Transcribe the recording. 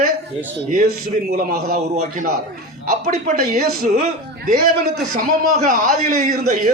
இயேசுவின் மூலமாக தான் உருவாக்கினார். அப்படிப்பட்ட இயேசு தேவனுக்கு சமமாக ஆதியிலே இருந்த.